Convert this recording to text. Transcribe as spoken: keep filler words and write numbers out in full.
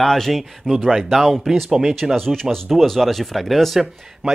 No dry down, principalmente nas últimas duas horas de fragrância, mas